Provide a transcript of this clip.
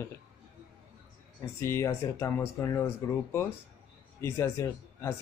Si acertamos con los grupos y si